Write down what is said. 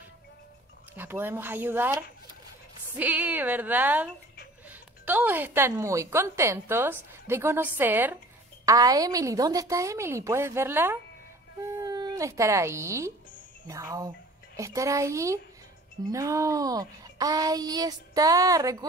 ¿La podemos ayudar? Sí, ¿verdad? Todos están muy contentos de conocer a Emily. ¿Dónde está Emily? ¿Puedes verla? ¿Estará ahí? No. ¿Estará ahí? No. Ahí está.